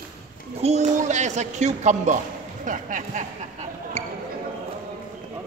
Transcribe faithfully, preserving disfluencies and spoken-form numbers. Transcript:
Cool as a cucumber.